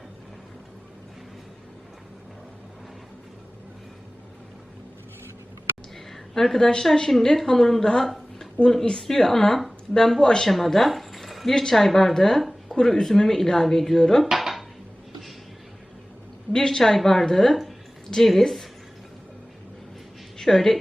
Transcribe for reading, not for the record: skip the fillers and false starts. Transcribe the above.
Arkadaşlar şimdi hamurum daha un istiyor ama ben bu aşamada bir çay bardağı kuru üzümümü ilave ediyorum. Bir çay bardağı ceviz. Şöyle.